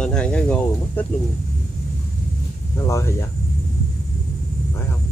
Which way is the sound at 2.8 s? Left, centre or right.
Centre.